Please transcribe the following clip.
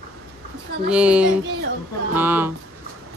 Sige. Ah.